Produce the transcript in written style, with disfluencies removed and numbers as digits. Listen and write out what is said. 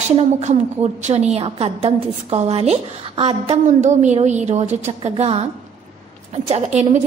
దక్షిణముఖం కూర్చొని ఒక అద్దం తీసుకోవాలి. ఆ అద్దం ముందు మీరు ఈరోజు చక్కగా 8